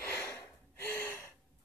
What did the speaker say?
(no speech)